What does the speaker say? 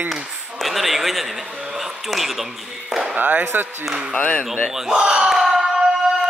옛날에 이거 했냐 니네? 학종 이거 넘기기. 아, 했었지. 안 했는데. 넘어가는 거.